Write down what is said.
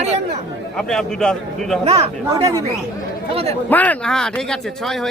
আপনি আর দুইটা দুইটা। মারেন, হ্যাঁ ঠিক আছে, 6 হয়ে।